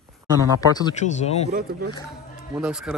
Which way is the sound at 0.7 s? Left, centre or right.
Centre.